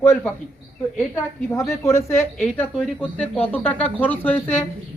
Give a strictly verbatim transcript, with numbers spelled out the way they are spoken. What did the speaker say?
কোয়েল পাখি। তো এটা কিভাবে করেছে, এইটা তৈরি করতে কত টাকা খরচ হয়েছে।